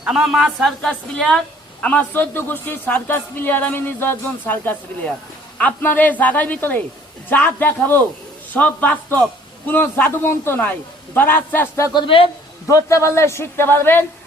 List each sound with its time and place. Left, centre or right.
0.0 s speech: centre
0.6 s a woman's voice: centre
11.9 s speech: left
12.6 s a man's voice: left